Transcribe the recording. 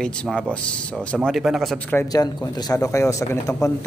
Page mga boss. So sa mga di pa nakasubscribe dyan, kung interesado kayo sa ganitong content,